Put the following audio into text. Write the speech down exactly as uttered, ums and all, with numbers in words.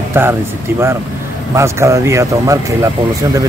Incentivar más cada día a tomar, que la población debe.